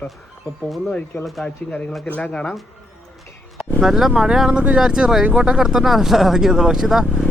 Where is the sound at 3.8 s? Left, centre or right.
Centre.